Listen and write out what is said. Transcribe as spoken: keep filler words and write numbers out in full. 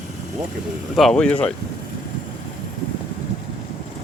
Блоки будуть? Да, виїжджай.